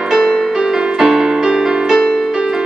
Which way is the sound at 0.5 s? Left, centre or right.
Centre.